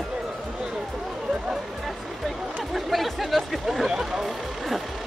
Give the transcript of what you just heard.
Užbaigsim viską.